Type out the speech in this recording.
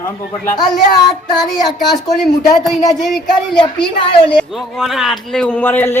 પોપટલાલ. અલે આ તારી આ કાસકોલી મુઠાઈ તો એના જેવી કરી લે, પીન આવ્યો લે. જો કોને આટલી ઉંમરે.